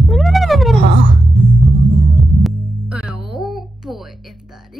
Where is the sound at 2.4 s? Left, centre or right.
Centre.